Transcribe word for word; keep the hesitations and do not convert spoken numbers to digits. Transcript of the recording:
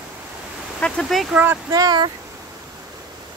That's a big rock there.